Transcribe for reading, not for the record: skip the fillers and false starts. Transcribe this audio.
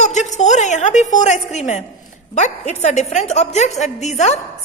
Objects 4 है, यहाँ भी 4 आइसक्रीम है, but it's a different objects and these are.